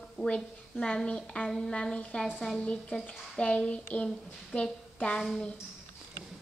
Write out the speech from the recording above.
With mommy, and mommy has a little baby in the tummy.